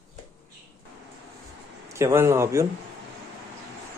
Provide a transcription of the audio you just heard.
Kemal, ne yapıyorsun?